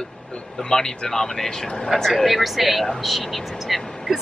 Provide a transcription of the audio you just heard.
The money denomination. That's it. They were saying she needs a tip.